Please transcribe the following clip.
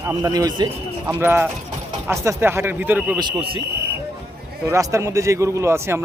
আমদানি হয়েছে। আমরা আস্তে আস্তে হাটের ভিতরে প্রবেশ করছি। তো রাস্তার মধ্যে যে গরুগুলো আছে আমরা।